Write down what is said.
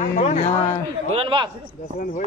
यार।